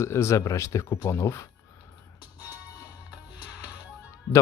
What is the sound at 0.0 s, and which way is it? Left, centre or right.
Speech, left.